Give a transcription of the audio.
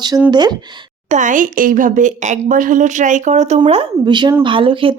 পছন্দের। তাই এইভাবে একবার হলেও ট্রাই করো তোমরা, ভীষণ ভালো খেতে।